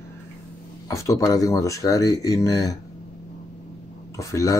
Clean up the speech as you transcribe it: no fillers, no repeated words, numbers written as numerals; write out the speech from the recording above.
Αυτό παραδείγματος χάρη είναι το φυλλάδιο.